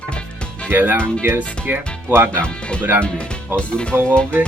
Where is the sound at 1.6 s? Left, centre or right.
Right.